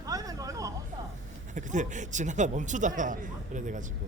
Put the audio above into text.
근데 지나가 멈추다가 그래 돼가지고.